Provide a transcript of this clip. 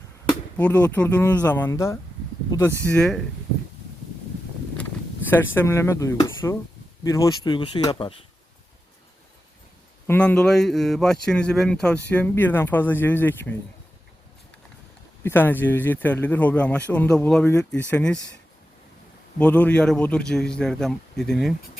Burada oturduğunuz zaman da bu da size sersemleme duygusu, bir hoş duygusu yapar. Bundan dolayı bahçenize benim tavsiyem birden fazla ceviz ekmeyin. Bir tane ceviz yeterlidir hobi amaçlı. Onu da bulabilir iseniz bodur, yarı bodur cevizlerden edinin.